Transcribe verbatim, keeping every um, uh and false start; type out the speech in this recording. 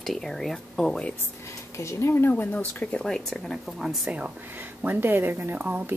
Area always, because you never know when those Cricut lights are gonna go on sale. One day they're gonna all be